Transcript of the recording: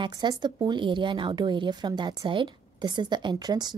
Access the pool area and outdoor area from that side. This is the entrance to